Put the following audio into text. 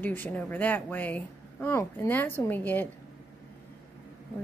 Douching over that way. Oh, and that's when we get.